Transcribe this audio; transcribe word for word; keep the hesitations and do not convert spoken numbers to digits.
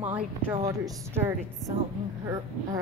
My daughter started selling her.